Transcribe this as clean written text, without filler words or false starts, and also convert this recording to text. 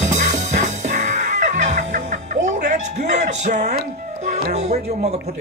Oh, that's good, son. Now, where'd your mother put the